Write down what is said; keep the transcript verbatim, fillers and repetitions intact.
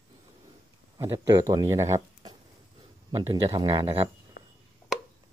อะแดปเตอร์ตัวนี้นะครับ มันถึงจะทำงานนะครับ